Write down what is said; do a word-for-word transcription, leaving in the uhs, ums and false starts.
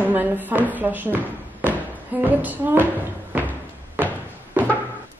Meine Pfandflaschen hingetan.